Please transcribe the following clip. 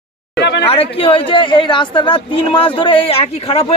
আরে কি হয়েছে, এই রাস্তাটা 3 মাস ধরে এই একই খারাপ হয়ে।